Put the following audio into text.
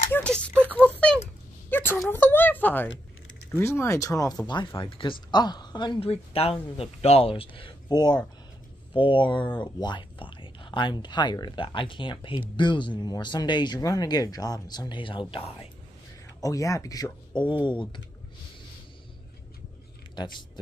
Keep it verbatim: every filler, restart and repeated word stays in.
You despicable thing! You turn off the Wi-Fi! The reason why I turn off the Wi-Fi because a hundred thousands of dollars for for Wi-Fi. I'm tired of that. I can't pay bills anymore. Some days you're gonna get a job and some days I'll die. Oh yeah, because you're old. That's the